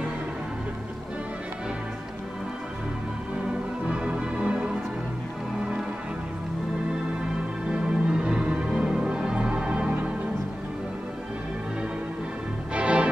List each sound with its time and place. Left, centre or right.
3.9 s music: centre
7.7 s music: right
12.7 s music: right